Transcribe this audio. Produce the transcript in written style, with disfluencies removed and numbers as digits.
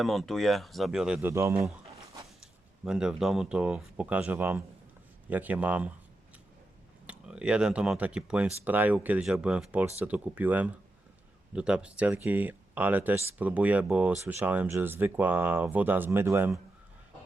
Montuję, zabiorę do domu. Będę w domu, to pokażę Wam, jakie mam. Jeden to mam taki płyn w sprayu, kiedyś jak byłem w Polsce, to kupiłem do tapicerki, ale też spróbuję, bo słyszałem, że zwykła woda z mydłem.